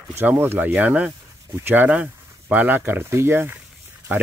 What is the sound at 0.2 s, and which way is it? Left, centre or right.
Speech, right.